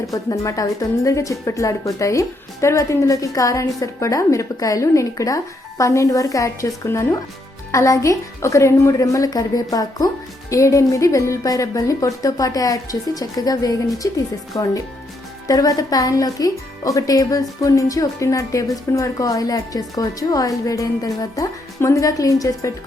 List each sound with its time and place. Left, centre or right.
0.1 s speech: left
10.5 s speech: left
21.8 s speech: left